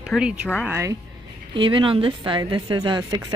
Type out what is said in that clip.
Pretty dry. Even on this side, this is a 6.